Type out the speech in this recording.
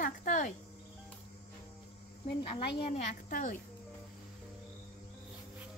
អាខ្ទើយមានអាឡៃនេះអាខ្ទើយ។